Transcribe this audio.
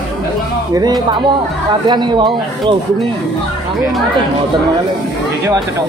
Ini Pak Mo latihan iki wau kula hubungi. Aku ngerti ngoten makane. Iki wae.